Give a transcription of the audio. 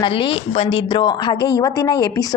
ನಲ್ಲಿ ಬಂದಿದ್ರು. ಹಾಗೆ ಇವತ್ತಿನ ಎಪಿಸೋಡ್.